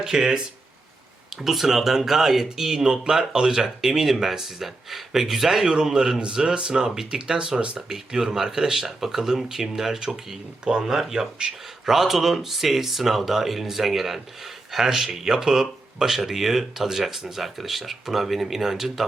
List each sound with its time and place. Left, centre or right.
0.0 s speech: right
1.4 s speech: centre
2.8 s speech: right; by 5.6 s centre
5.6 s speech: right
6.7 s speech: centre
16.0 s speech: centre